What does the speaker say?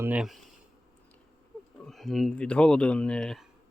Не від голоду не.